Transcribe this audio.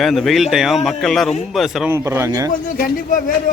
இந்த வெயில் டைம் மக்கள்லாம் ரொம்ப சிரமப்படுறாங்க. கண்டிப்பாக. வேறு.